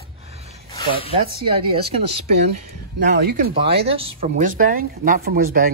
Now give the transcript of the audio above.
But that's the idea. It's gonna spin. Now you can buy this from Whizbang, not from Whizbang,